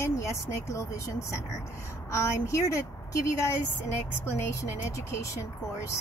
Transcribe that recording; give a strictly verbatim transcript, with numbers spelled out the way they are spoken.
Yesnick Low Vision Center. I'm here to give you guys an explanation and education course.